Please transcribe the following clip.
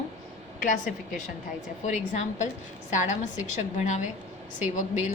Classification થાય છે. For example, શાળામાં શિક્ષક ભણાવે, સેવક બેલ.